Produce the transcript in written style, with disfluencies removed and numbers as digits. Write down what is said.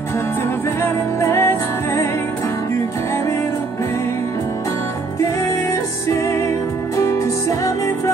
But the very next day, you gave it away. This year, to save me from.